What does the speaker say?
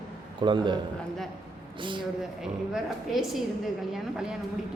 குழந்தை. குழந்தை. நீங்கள் ஒரு இவராக பேசி இருந்து கல்யாணம் முடிக்க.